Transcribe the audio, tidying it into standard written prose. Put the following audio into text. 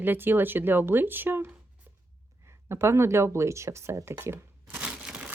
Для тіла чи для обличчя? Напевно, для обличчя все-таки.